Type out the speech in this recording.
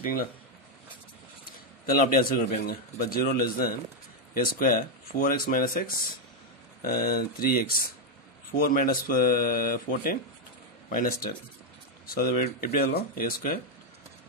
சரிங்களா? இதெல்லாம் அப்படியே ஆன்சர் போயிருங்க. இப்போ 0 less than a square 4x minus x 3x 4 minus 14 minus 10. So அது எப்படி எழுதலாம்? A square.